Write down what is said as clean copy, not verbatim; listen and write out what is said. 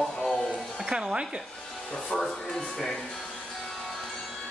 I kind of like it. The first instinct.